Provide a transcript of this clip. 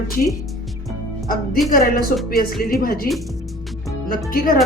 अगदी करायला सोपी असलेली भाजी नक्की करा.